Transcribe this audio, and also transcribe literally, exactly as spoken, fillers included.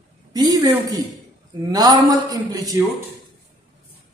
P wave की normal amplitude.